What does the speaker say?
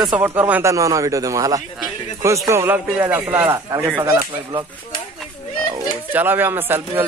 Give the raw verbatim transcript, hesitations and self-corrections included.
Support କରବ, ହେନ୍ତା ନୂଆ ନୂଆ ଭିଡିଓ ଦେମା ହେଲା। ଖୁଶ ତ ବ୍ଲଗ ଟିଭି ଆଜ ଆସଲା ହେଲା, କାଲକେ ସକାଳ ଆସଲା ବ୍ଲଗ। ଆଉ ଚାଲ, ଏବେ ଆମେ ସେଲ୍ଫି।